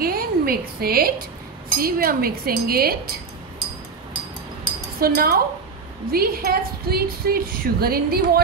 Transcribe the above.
Again mix it. See, we are mixing it. So now we have sweet, sweet sugar in the water.